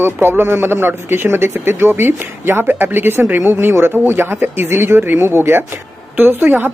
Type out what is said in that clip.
Problem है, मतलब notification में देख सकते हैं जो अभी यहाँ पे एप्लीकेशन रिमूव नहीं हो रहा था वो यहाँ से इजीली जो है रिमूव हो गया। तो दोस्तों यहाँ।